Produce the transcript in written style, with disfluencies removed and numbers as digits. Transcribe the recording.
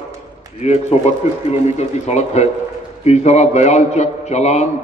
ये 132 किलोमीटर की सड़क है। तीसरा दयालचक चलान